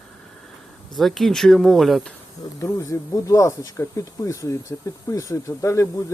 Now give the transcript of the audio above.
Закінчуємо огляд. Друзі, будь ласочка, підписуємося, підписуємося. Далі буде.